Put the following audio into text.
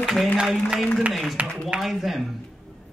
Okay, now you name the names, but why them?